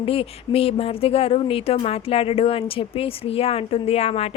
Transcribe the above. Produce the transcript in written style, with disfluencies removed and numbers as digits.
మీ మరిది గారు నీతో మాట్లాడడు అని చెప్పి శ్రియ అంటుంది. ఆ మాట.